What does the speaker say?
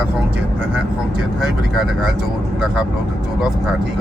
คลอง7นะฮะคลอง7ให้บริการจากการจูนนะครับรวมถึงจูนรอบสถานที่